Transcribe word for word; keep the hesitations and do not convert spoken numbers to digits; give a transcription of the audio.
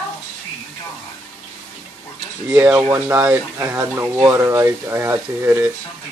Yeah, one night I had no water. I, I had to hit it.